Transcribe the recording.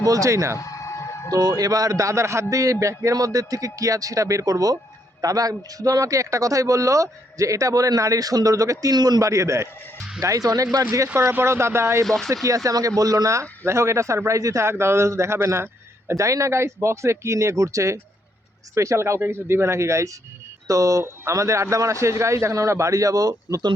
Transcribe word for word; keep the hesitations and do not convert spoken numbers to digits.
বলছেই না। তো এবার দাদার হাত দিয়ে এই ব্যাগের মধ্যে থেকে কী আছে সেটা বের করব। দাদা শুধু আমাকে একটা কথাই বললো যে এটা বলে নারীর সৌন্দর্যকে তিন গুণ বাড়িয়ে দেয়। গাইস, অনেকবার জিজ্ঞেস করার পরেও দাদা এই বক্সে কী আছে আমাকে বললো না। যাই হোক, এটা সারপ্রাইজই থাক, দাদা তো দেখাবে না। জানি না গাইস বক্সে কী নিয়ে ঘুরছে, স্পেশাল কাউকে কিছু দিবে নাকি গাইস। তো আমাদের আড্ডা মারা শেষ গাইস, এখন আমরা বাড়ি যাব। নতুন।